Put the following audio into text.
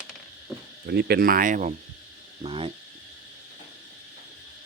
ตัวนี้เป็นไม้ครับผม ไม้